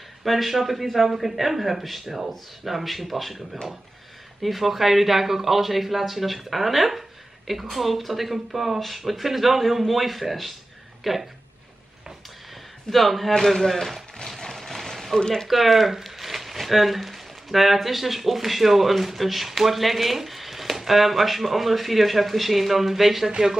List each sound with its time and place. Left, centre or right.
0.2 s speech: centre
12.9 s a man's voice: centre
14.2 s a sound: centre
15.1 s speech: left
15.4 s speech: centre